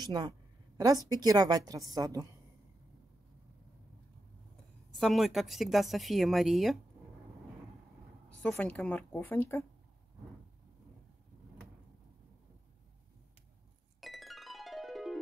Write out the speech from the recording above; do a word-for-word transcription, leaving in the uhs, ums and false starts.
Нужно распикировать рассаду. Со мной, как всегда, София Мария. Софонька-морковонька.